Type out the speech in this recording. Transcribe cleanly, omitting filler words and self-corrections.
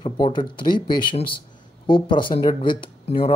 Reported three patients who presented with